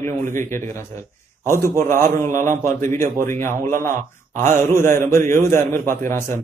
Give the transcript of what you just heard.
உங்களுக்கு கேட்டுக்கிறேன் சார். அவுத்து போடுற ஆர்வங்களெல்லாம் பார்த்து வீடியோ போடுறீங்க, அவங்களெல்லாம் 60,000 பேர் 70,000 பேர் பார்த்துக்கிறாங்க சார்.